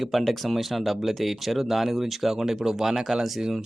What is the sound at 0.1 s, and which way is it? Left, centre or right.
Speech, centre.